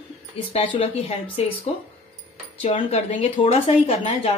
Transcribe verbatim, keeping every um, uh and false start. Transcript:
Spatula की help से इसको चर्न कर देंगे। थोड़ा सा ही करना है, ज्यादा।